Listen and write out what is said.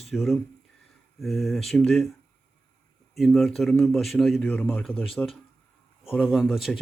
İstiyorum. Şimdi invertörümün başına gidiyorum arkadaşlar. Oradan da çek.